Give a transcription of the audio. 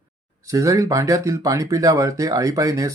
शेजारील भांड्यातील पाणी पिल्यावर ते आळीपाळीने.